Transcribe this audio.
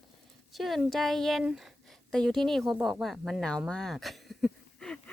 ชื่นใจเย็น แต่อยู่ที่นี่เขาบอกว่ามันหนาวมาก